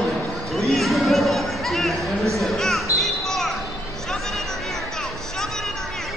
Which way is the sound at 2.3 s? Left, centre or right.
Centre.